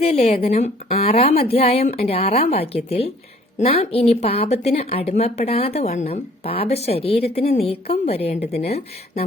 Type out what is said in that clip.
ലേഖനം 6-ാം അധ്യായം 6-ാം വാക്യത്തിൽ നാം ഇനി പാപത്തിന് അടിമപ്പെടാതെ വണ്ണം പാപശരീരത്തിന് നീക്കം വരേണ്ടതിന്.